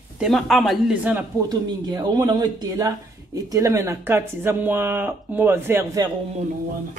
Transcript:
Tema a malili eza na poto mingi, omona yango etela etela, me na kati eza mwa ba vert vert, omona wana.